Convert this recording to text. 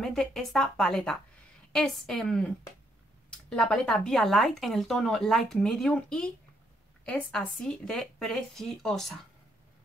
Esta paleta. Es la paleta Be Light en el tono Light Medium y es así de preciosa.